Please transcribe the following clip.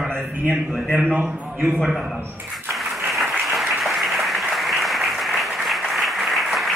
Agradecimiento eterno y un fuerte aplauso.